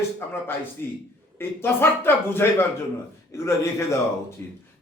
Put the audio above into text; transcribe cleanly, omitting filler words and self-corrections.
আমরা পাইছি, এই তফাৎটা বুঝাইবার জন্য এগুলো রেখে দেওয়া উচিত।